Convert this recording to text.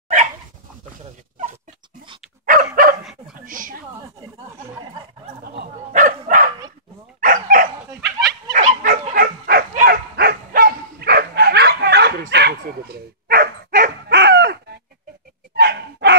Krysařec je dobrý.